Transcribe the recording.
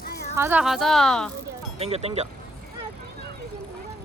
가자, 가자. 땡겨 땡겨.